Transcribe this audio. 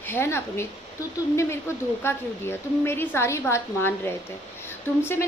है ना पुनीत, तो तुमने मेरे को धोखा क्यों दिया? तुम मेरी सारी बात मान रहे थे, तुमसे।